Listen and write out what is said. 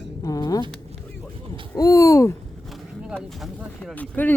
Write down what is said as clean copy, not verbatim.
어. 오. 피내가 아주 장사시라니까. 그러니.